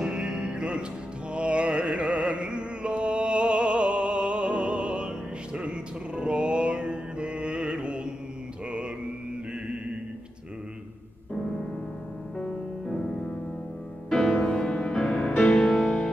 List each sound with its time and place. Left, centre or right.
0.0 s music: centre
12.4 s music: centre
14.1 s music: centre